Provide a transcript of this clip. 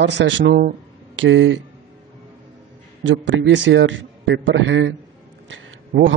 सेशनों के जो previous year paper हैं वो।